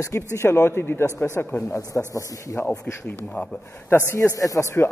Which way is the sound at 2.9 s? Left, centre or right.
Left.